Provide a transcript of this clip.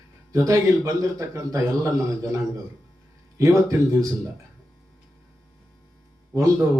ಜೊತೆಗೆ ಇಲ್ಲಿ ಬಂದಿರತಕ್ಕಂಥ ಎಲ್ಲ ನನ್ನ ಜನಾಂಗದವರು ಇವತ್ತಿನ ದಿವಸದಿಂದ ಒಂದು.